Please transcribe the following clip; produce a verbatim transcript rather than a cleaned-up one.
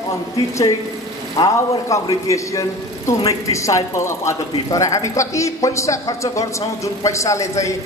On teaching our congregation to make disciple of other people? तर हामी कति पैसा खर्च गर्छौँ, जुन पैसाले चाहिँ।